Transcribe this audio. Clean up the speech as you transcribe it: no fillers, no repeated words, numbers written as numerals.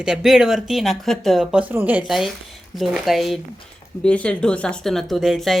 त्या बेडवरती ना खत पसरून घ्यायचा आहे. जो काही बेसल डोस असतो ना तो द्यायचा आहे.